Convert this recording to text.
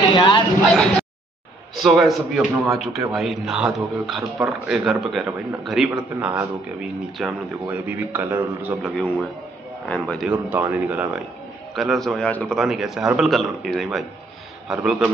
यार। So guys अभी हम लोग आ चुके हैं भाई नहा धो के घर पर, घर पर कह रहे भाई घर ही पर थे, नहा धो के अभी नीचे हम लोग देखो भाई अभी भी कलर वलर सब लगे हुए हैं। एंड भाई देखो दाने निकला भाई कलर से भाई, आजकल पता नहीं कैसे हर्बल कलर नहीं भाई, हर्बल कलर।